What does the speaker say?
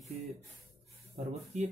के पर्वतीय।